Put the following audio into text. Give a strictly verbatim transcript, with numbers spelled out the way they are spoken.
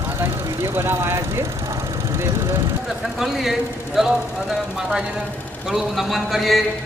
માતાજીનો વિડીયો બનાવવા આવ્યા છીએ, એટલે એવું છે, દર્શન કરી લઈએ. ચલો, અને માતાજીને થોડું નમન કરીએ.